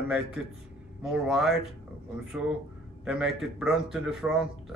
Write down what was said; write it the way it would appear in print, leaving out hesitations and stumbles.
Make it more wide, so they make it blunt in the front.